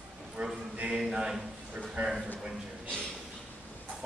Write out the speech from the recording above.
Working day and night, preparing for winter.